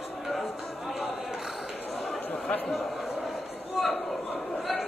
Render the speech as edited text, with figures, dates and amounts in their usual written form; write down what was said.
Что, красный?